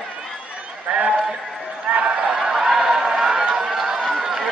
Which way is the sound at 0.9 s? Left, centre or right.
Right.